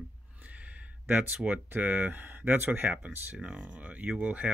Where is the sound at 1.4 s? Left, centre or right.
Right.